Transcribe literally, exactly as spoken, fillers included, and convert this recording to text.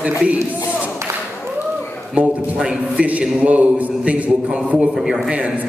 The beast. Multiplying fish and loaves, and things will come forth from your hands.